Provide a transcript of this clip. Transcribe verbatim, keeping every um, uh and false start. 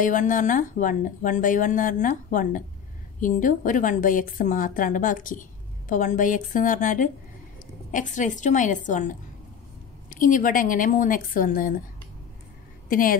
One എന്ന് പറഞ്ഞാൽ one, one by one എന്ന് പറഞ്ഞാൽ വണ്ണ് ഇൻറ്റു ഒരു one by X മാത്രമാണ് ബാക്കി. അപ്പോൾ one by X എന്ന് പറഞ്ഞാൽ x raise to minus one. ഇനി ഇവിടെ എങ്ങനെ മൂന്ന് എക്സ് വന്നതെന്ന് ഇതിനെ.